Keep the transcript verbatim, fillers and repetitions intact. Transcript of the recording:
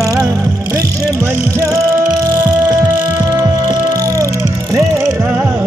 दुश्मन जो मेरा।